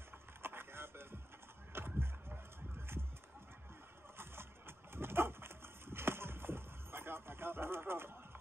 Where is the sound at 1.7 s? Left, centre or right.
Right.